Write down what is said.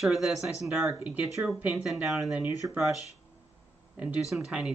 Sure that it's nice and dark. Get your paint thin down and then use your brush and do some tiny